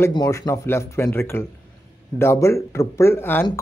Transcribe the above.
Motion of left ventricle, double, triple and